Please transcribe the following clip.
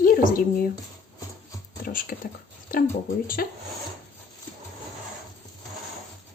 І розрівнюю, трошки так втрамбовуючи.